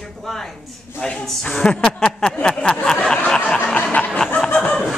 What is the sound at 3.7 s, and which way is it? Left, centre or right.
Snicker, left.